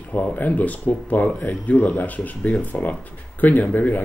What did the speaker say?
Ha endoszkóppal egy gyulladásos bélfalat könnyen bevilágítjuk,